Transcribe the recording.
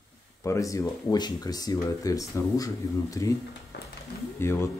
Поразило. Очень красивый отель снаружи и внутри. И вот.